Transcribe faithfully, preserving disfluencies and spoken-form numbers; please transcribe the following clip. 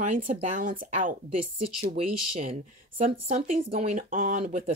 Trying to balance out this situation. Some something's going on with a